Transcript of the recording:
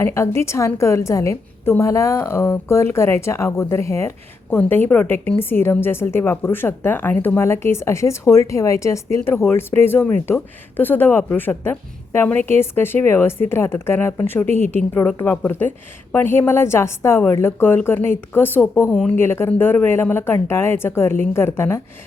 आणि अगदी छान कर्ल झाले. तुम्हाला कर्ल करायच्या अगोदर हेअर कोणतंही प्रोटेक्टिंग सीरम जे असेल ते वापरू शकता आणि तुम्हाला केस असेच होल्ड ठेवायचे असतील तर होल्ड स्प्रे जो मिळतो तो सुद्धा वापरू शकता. त्यामुळे केस कसे व्यवस्थित राहतात, कारण आपण शेवटी हीटिंग प्रोडक्ट वापरतो आहे. पण हे मला जास्त आवडलं. कर्ल करणं इतकं सोपं होऊन गेलं, कारण दरवेळेला मला कंटाळा यायचा कर्लिंग करताना.